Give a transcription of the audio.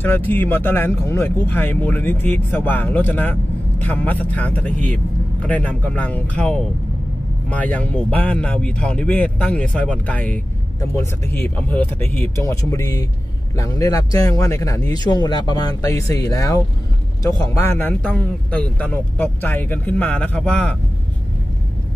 เจ้าหน้าที่มอเตอร์แลนด์ของหน่วยกู้ภัยมูลนิธิสว่างโรจนะธรรมสถานสัตหีบก็ได้นำกำลังเข้า มายังหมู่บ้านนาวีทองนิเวศตั้งอยู่ในซอยบ่อนไก่ตำบลสัตหีบอำเภอสัตหีบจังหวัดชลบุรีหลังได้รับแจ้งว่าในขณะนี้ช่วงเวลาประมาณตี 4แล้ว เจ้าของบ้านนั้นต้องตื่นตระหนกตกใจกันขึ้นมานะครับว่า